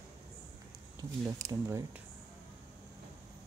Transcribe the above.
Left and right.